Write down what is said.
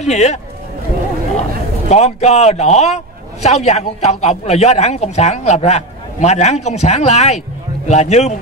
Nghĩa. Còn cờ đỏ sao vàng con tròn cộng là do Đảng Cộng sản làm ra, mà Đảng Cộng sản là ai? Là như.